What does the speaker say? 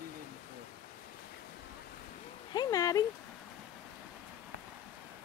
Hey, Maddie.